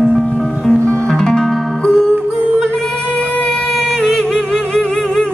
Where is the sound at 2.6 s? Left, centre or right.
Centre.